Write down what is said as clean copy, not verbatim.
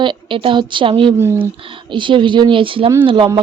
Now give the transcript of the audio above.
এটা হচ্ছে আমি ইসে ভিডিও নিয়েছিলাম লম্বা।